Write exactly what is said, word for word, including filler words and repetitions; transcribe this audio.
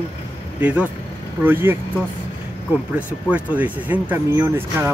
De dos proyectos con presupuesto de sesenta millones cada